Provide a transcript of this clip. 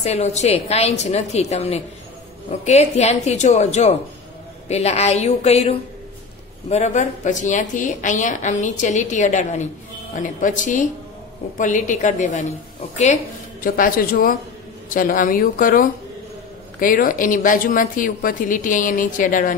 સેલો છે, કાંઈ જ નથી તમને. ઓકે, ધ્યાનથી જુઓ. જો પેલા આ યુ કર્યું, બરાબર? પછી અહીંયાથી અહીંયા આમ નીચે લીટી અડાડવાની અને પછી ઉપર લીટી કરી દેવાની. ઓકે, જો પાછું જુઓ. ચલો, આમ યુ કરો, કર્યો, એની બાજુમાંથી ઉપરથી લીટી અહીંયા નીચે અડાડવાની.